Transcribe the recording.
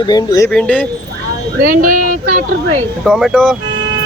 भेंडी, हे भेंडी? भेंडी 60 रुपये. टोमॅटो?